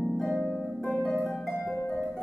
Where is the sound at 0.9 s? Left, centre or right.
Left.